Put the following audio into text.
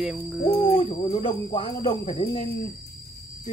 Ôi trời ơi, nó đông quá, nó đông phải đến lên.